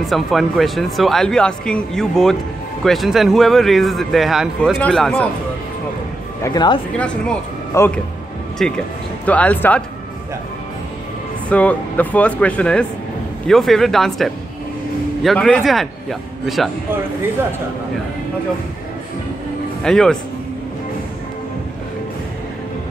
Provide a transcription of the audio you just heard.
Some fun questions. So I'll be asking you both questions, and whoever raises their hand first will answer. I can ask? You can ask cinema also. Okay. ठीक है. So I'll start. Yeah. So the first question is your favorite dance step. You have to raise your hand. Yeah, Vishal. Oh, raise your hand. Yeah. Okay. And yours?